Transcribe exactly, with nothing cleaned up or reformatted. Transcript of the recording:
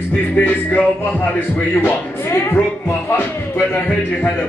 These days, girl, my heart is where you are. See, it broke my heart when I heard you had a.